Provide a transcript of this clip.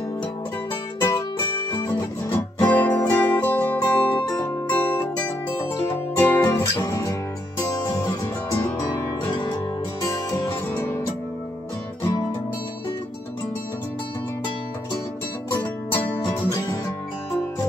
(no speech)